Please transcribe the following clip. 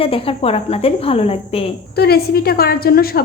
দেখার পর আপনাদের ভালো লাগবে। তো রেসিপিটা করার জন্য সব